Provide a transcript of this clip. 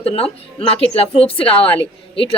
మాకు ఇట్లా ప్రూఫ్స్ కావాలి. ఇట్లా.